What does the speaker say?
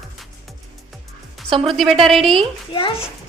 समृद्धी बेटा, ready? Yes.